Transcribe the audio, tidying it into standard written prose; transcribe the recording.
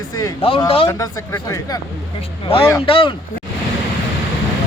Down, down. General secretary. Down, down.